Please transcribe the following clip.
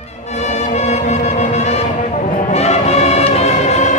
(no speech)